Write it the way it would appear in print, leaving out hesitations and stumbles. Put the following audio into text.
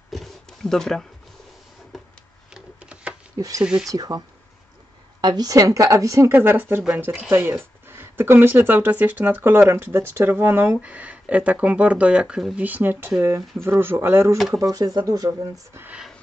Dobra. Już siedzę cicho. A wisienka zaraz też będzie, tutaj jest. Tylko myślę cały czas jeszcze nad kolorem, czy dać czerwoną, taką bordo jak w wiśnie, czy w różu. Ale różu chyba już jest za dużo, więc.